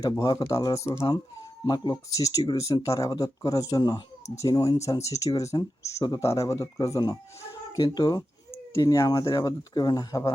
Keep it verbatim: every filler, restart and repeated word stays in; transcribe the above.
এটা ভুয়া কথা। আল্লাহ রাসূল মাখলুক সৃষ্টি করেছেন তার ইবাদত করার জন্য, জিন ও ইনসান সৃষ্টি করেছেন শুধু তার ইবাদত করার জন্য, কিন্তু তিনি আমাদের ইবাদত করবেন না। আবার।